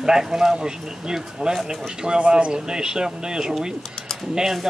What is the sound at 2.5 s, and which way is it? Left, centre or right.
Speech, right.